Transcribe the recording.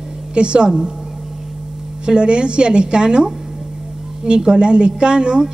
Que son Florencia Lescano, Nicolás Lescano,